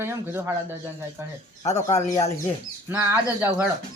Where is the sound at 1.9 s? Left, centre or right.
Left.